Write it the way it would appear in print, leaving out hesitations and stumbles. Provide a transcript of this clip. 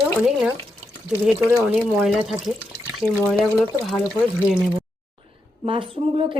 অনেক না, যে ভেতরে অনেক ময়লা থাকে, সেই ময়লাগুলোকে ভালো করে ধুয়ে নেব। মাশরুমগুলোকে।